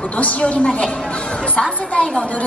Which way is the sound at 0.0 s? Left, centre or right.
Left.